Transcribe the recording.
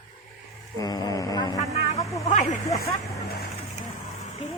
อืม คันนาก็ปลูกอ้อยเลย ทิ้ง